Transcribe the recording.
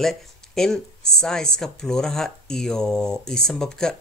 In sizeka pleuraha iyo sambabka.